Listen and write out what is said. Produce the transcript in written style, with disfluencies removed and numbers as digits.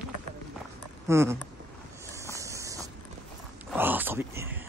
うん。ああ、サビ。